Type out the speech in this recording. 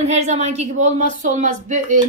Her zamanki gibi olmazsa olmaz.